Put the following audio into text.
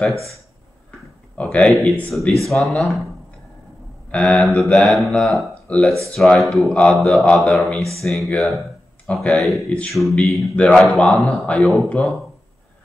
Effects. Okay, it's this one. And then let's try to add the other missing. Okay, it should be the right one, I hope.